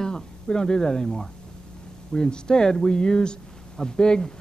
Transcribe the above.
We don't do that anymore. Instead, we use a big